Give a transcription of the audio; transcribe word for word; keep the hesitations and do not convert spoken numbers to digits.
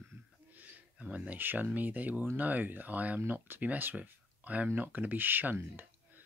And when they shun me, they will know that I am not to be messed with. I am not gonna be shunned.